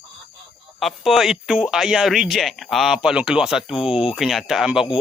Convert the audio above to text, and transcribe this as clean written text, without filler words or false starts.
Apa itu ayam reject? Pak Long keluar satu kenyataan baru.